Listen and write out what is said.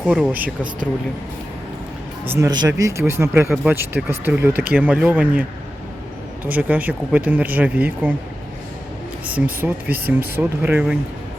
Хороші каструлі. З нержавійки. Ось, наприклад, бачите, каструлі такі емальовані. То вже краще купити нержавійку. 700-800 гривень.